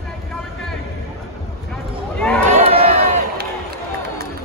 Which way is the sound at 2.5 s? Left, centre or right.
Centre.